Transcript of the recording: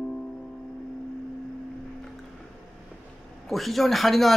こう非常に張りのあ